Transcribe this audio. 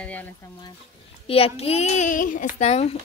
Y aquí están.